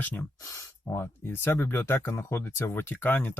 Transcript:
От. І ця бібліотека знаходиться в Ватикані.